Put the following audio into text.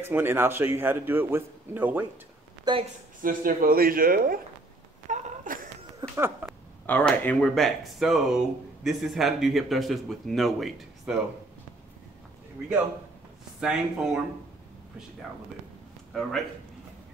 Next one, and I'll show you how to do it with no weight. Thanks, Sister Felicia. All right, and we're back. So this is how to do hip thrusters with no weight. So here we go. Same form. Push it down a little bit. All right.